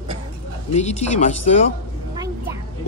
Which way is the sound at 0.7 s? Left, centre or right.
Left.